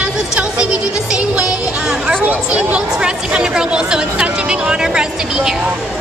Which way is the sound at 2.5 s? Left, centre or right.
Right.